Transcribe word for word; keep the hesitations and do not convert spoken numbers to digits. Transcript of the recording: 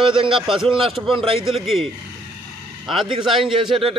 విధంగా పశువులు నష్టపోయిన రైతులకి ఆర్థిక సాయం చేసేటట్టు.